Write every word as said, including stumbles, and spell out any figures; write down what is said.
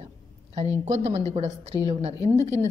కానీ ఇంకొంతమంది కూడా స్త్రీలు ఉన్నారు. ఎందుకు ఇన్ని?